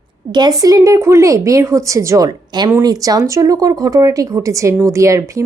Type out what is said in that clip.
Gas cylinder খুললেই বের হচ্ছে জল। এমনই চাঞ্চল্যকর ঘটনাটি ঘটেছে নদিয়ার।